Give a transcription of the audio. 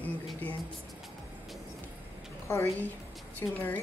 Ingredients: curry, turmeric.